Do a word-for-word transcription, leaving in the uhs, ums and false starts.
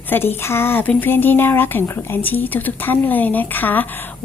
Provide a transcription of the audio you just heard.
สวัสดีค่ะเพื่อนๆที่น่ารักของครูแอนชี่ทุกๆท่านเลยนะคะ